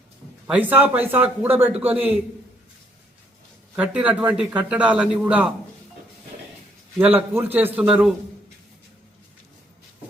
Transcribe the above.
పైసా పైసా కూడబెట్టుకొని కట్టినటువంటి కట్టడాలన్నీ కూడా ఇలా కూల్చేస్తున్నారు.